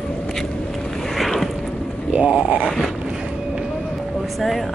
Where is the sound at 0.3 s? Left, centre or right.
Centre.